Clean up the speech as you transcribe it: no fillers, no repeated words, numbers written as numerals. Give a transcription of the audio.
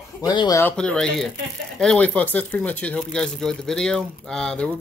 Well, anyway, I'll put it right here. Anyway, folks, that's pretty much it. Hope you guys enjoyed the video. There will